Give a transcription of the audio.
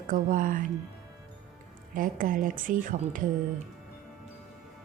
กรวาล และกาแล็กซีของเธอ